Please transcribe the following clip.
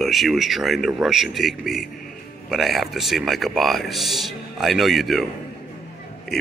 She was trying to rush and take me, but I have to say my goodbyes. I know you do.